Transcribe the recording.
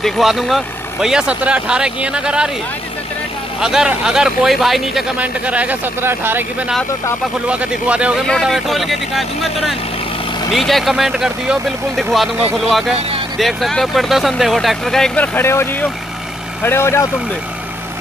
दिखवा दूंगा भैया। 17-18 की है ना करारी? अगर कोई भाई नीचे कमेंट कराएगा 17-18 की बना तो टापा खुलवा के दिखवा दोगे? रोटावेटर खोल के दिखा दूंगा तुरंत। नीचे कमेंट कर दियो, बिल्कुल दिखवा दूंगा खुलवा के। देख सकते हो प्रदर्शन देखो ट्रैक्टर का। एक बार खड़े हो जाइयो, खड़े हो जाओ तुम भी।